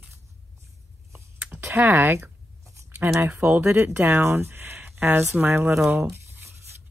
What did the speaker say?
tag, and I folded it down as my little